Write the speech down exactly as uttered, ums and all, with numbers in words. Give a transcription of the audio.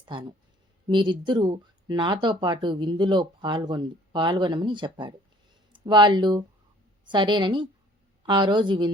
మీరిద్దరూ నాతో పాటు విందులో పాల్గొని పాల్గొనమని చెప్పాడు. వాళ్ళు సరేనని ఆ రోజు విందు.